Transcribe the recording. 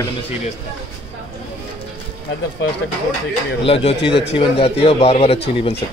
मैं सीरियस था, मतलब फर्स्ट एपिसोड से क्लियर। मतलब जो चीज़ अच्छी बन जाती है वो बार बार अच्छी नहीं बन सकती।